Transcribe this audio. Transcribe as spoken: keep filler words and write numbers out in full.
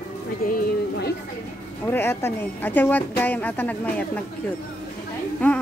Ajay white. Uri atan eh. Ajay what gayam atan nagmayat, nag-cute. Oo.